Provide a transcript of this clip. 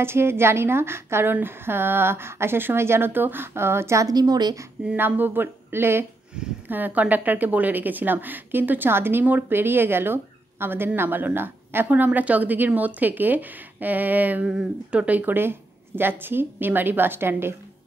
আছে জানি না, কারণ আসার সময় জানো তো চাঁদনি মোড়ে নামবো বলে কন্ডাক্টরকে বলে রেখেছিলাম, কিন্তু চাঁদনি মোড় পেরিয়ে গেল, আমাদের নামালো না। এখন আমরা চকদিঘির মোড় থেকে টোটোয় করে যাচ্ছি মেমারি বাস স্ট্যান্ডে।